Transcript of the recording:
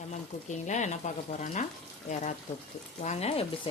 MM குக்கிங்கில் என்ன பார்க்க போகிறோன்னா எறா தொக்கு. வாங்க எப்படி.